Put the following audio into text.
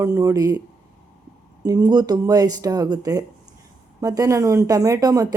ನೋಡಿ, ನಿಮಗೂ ತುಂಬ ಇಷ್ಟ ಆಗುತ್ತೆ. ಮತ್ತು ನಾನು ಒಂದು ಟೊಮೆಟೊ ಮತ್ತು.